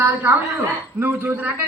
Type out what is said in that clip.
కావు నువ్వు చూసినాక.